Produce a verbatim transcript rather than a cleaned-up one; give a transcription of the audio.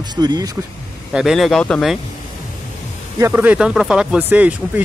Turísticos, é bem legal também. E aproveitando para falar com vocês, um pedido.